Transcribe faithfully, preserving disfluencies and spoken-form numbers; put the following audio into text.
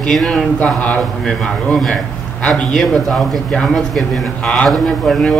यकीनन उनका हाल हमें मालूम है। अब ये बताओ कि क़यामत के दिन आग में पड़ने।